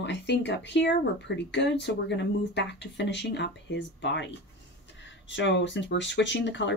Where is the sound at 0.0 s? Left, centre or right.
Left.